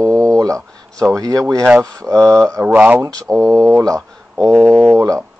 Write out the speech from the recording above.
Hola. So here we have a round hola, hola.